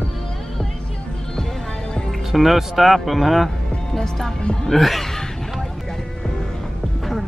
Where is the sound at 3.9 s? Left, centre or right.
Centre.